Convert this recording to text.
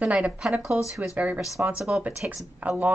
The Knight of Pentacles, who is very responsible but takes a long